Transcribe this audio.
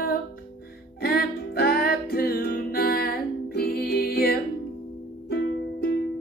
Up at 5 to 9 p.m.